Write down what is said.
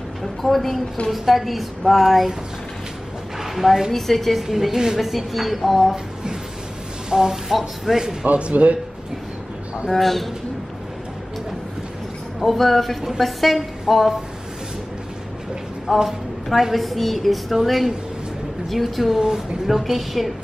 According to studies by researchers in the University of Oxford, Oxford, over 50% of privacy is stolen due to location.